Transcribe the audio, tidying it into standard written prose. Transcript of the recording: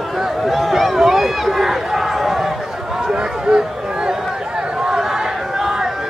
Jack.